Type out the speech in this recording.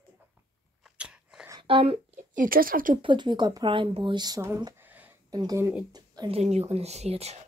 You just have to put We Got Primeboy song, and then you're gonna see it.